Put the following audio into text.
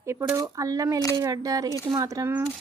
ఇప్పుడు అల్లం ఎల్లిగడ్డ రేటు మాత్రం.